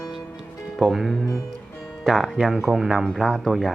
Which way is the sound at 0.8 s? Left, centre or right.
Centre.